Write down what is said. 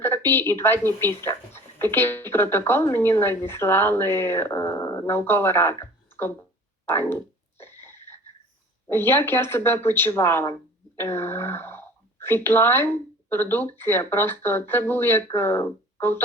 Терапії і 2 дні після. Такий протокол мені надіслали наукова рада компанії. Як я себе почувала? Фітлайн, продукція, просто це був як ковток.